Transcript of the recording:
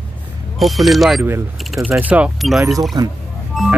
Hopefully Lloyd will, because I saw Lloyd is open.